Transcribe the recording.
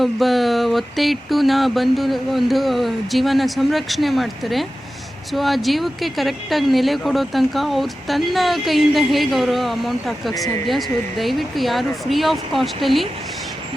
ಒತ್ತೆ ಇಟ್ಟು ಬಂದು ಒಂದು ಜೀವನ ಸಂರಕ್ಷಣೆ ಮಾಡ್ತಾರೆ. ಸೊ ಆ ಜೀವಕ್ಕೆ ಕರೆಕ್ಟಾಗಿ ನೆಲೆ ಕೊಡೋ ತನಕ ಅವ್ರು ತನ್ನ ಕೈಯಿಂದ ಹೇಗೆ ಅವರು ಅಮೌಂಟ್ ಹಾಕೋಕ್ಕೆ ಸಾಧ್ಯ? ಸೊ ದಯವಿಟ್ಟು ಯಾರು ಫ್ರೀ ಆಫ್ ಕಾಸ್ಟಲ್ಲಿ.